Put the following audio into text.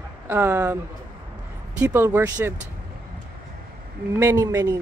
People worshipped many, many